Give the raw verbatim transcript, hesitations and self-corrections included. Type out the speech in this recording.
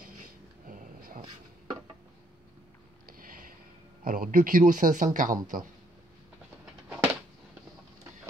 Euh, ça. Alors deux kilos cinq cent quarante.